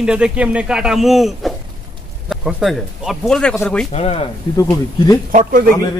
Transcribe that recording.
যে কেমনে কাটামু। কস্তা কে? আর বলে দে কথাটা কই। না না, তুই তো কবি কি রে? ফট করে দেখবি।